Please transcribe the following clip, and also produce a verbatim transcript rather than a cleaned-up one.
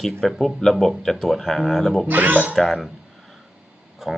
คลิกไปปุ๊บ ระบบจะตรวจหาระบบปฏิบัติการ ของ